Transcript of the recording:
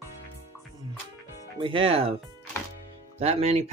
We have that Manny.